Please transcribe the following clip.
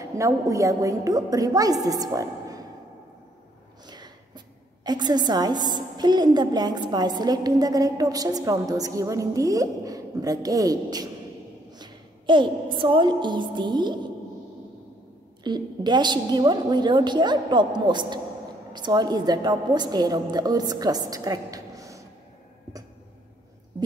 Now we are going to revise this one. Exercise. Fill in the blanks by selecting the correct options from those given in the bracket. A. Soil is the dash given, we wrote here topmost. Soil is the topmost layer of the earth's crust, correct.